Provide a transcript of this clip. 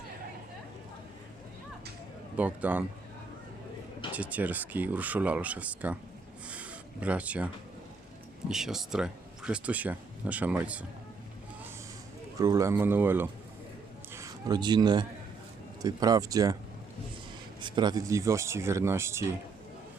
Bogdan Ciecierski, Urszula Olszewska, bracia i siostry w Chrystusie, naszym Ojcu, Królu Emanuelu, rodziny w tej prawdzie, sprawiedliwości, wierności.